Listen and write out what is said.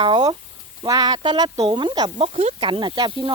ว่าแต่ละโตมันก็บ่คือกันน่ะจ้าพี่น้อง